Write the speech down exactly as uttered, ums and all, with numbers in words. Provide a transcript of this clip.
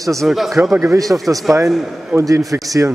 Also Körpergewicht auf das Bein und ihn fixieren.